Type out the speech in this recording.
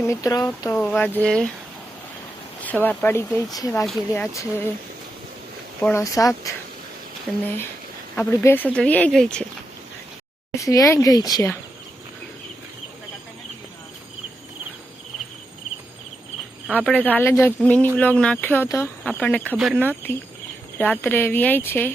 મિત્રો, તો આજે સવાર પડી ગઈ છે, વાગી રહ્યા છે 6:45 અને આપણી ભેંસ તો વિયાઈ ગઈ છે, વિયાઈ ગઈ છે. આપણે કાલે જ એક મિની વ્લોગ નાખ્યો હતો, આપણને ખબર નહોતી, રાત્રે વિયાઈ છે.